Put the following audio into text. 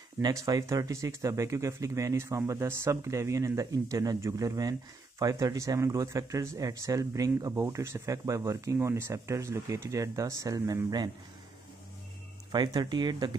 Next, 536, the brachiocephalic vein is formed by the subclavian and the internal jugular vein. 537, growth factors at cell bring about its effect by working on receptors located at the cell membrane. 538, the